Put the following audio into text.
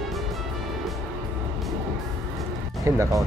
変な顔。